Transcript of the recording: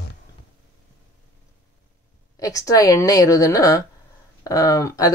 Extra ಎಣ್ಣೆ ಇರೋದನ್ನು ಅದು.